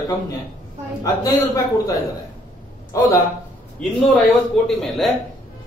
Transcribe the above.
Company? 15 ರೂಪಾಯಿ ಕೊಡ್ತಾ ಇದ್ದಾರೆ, ಹೌದಾ? 250 ಕೋಟಿ ಮೇಲೆ.